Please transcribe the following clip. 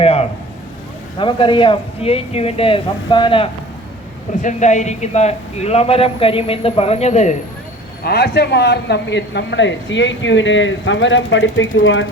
നമുക്കറിയാം, CITUവിന്റെ സംസ്ഥാന പ്രസിഡന്റായിരിക്കുന്ന എളമരം കരീം എന്ന് പറഞ്ഞത് ആശമാർ നമ്മുടെ CITUവിനെ സമരം പഠിപ്പിക്കുവാൻ.